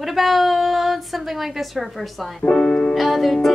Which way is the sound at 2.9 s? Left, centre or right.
Centre.